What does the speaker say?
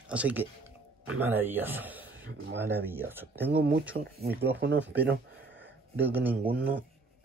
Así que maravilloso, maravilloso. Tengo muchos micrófonos, pero creo que ninguno.